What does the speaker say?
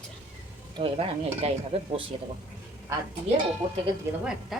তো এবার আমি এটা এইভাবে বসিয়ে দেবো, আর দিয়ে ওপর থেকে দিয়ে দেবো একটা।